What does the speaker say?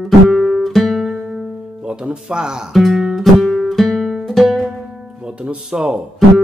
Volta no Fá. Volta no Sol.